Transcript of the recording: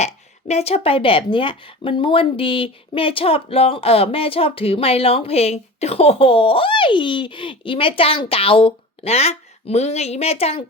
แม่ชอบไปแบบเนี้ย มันม่วนดี แม่ชอบร้องแม่ชอบถือไมค์ร้องเพลง โอ้โห อีแม่จ้างเก่านะมึงไอ้อีแม่จ้าง